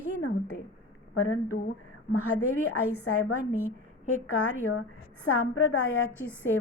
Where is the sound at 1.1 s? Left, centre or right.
Left.